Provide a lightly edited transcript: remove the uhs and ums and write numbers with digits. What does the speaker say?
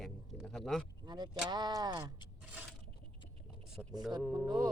งกินนะครับเนาะ มาเด้อจ้า ลองสดมึงดู สดมึงดู